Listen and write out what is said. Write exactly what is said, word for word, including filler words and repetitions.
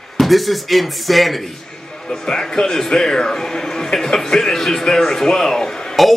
This is insanity. The back cut is there, and the finish is there as well. Oh.